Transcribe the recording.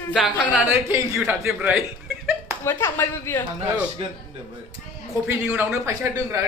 जाखांनानै thank you थानोसै ओमफ्राय। ओमफ्राय थांबायबो बियो। थांनो हासिगोन होनदों। कफिनि उनावनो फैसा दोनग्रा।